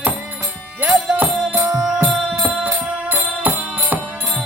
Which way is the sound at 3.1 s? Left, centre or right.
Right.